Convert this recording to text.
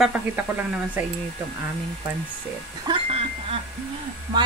Papakita ko lang naman sa inyo itong aming pansit.